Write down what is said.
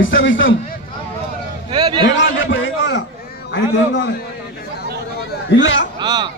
ఇస్తాం ఇస్తాం. ఏం కావాలి చెప్పు, ఏం కావాలా ఆయనకి? ఏం కావాలి? ఇల్లా?